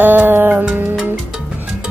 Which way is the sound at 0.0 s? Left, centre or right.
Right.